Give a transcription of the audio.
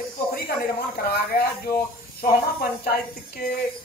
पोखरी का निर्माण कराया गया जो सोहमा पंचायत के।